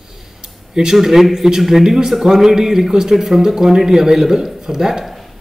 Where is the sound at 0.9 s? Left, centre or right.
Centre.